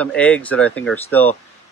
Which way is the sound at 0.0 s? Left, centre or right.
Centre.